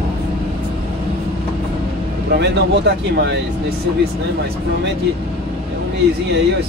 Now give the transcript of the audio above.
Provavelmente não vou estar aqui mais nesse serviço, né? Mas provavelmente é um mêsinho aí, eu